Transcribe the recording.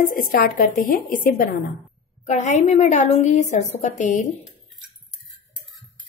Start करते हैं इसे बनाना। कढ़ाई में मैं डालूंगी ये सरसों का तेल।